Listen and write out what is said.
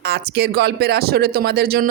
আজকের গল্পের আসরে তোমাদের জন্য।